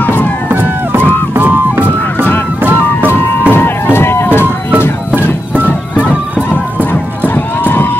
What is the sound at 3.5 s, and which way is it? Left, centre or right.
Music, left.